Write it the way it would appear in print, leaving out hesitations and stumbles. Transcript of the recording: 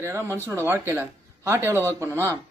மனுஷனோட வாழ்க்கையில ஹார்ட் எவ்வளவு ஒர்க் பண்ணணும்னா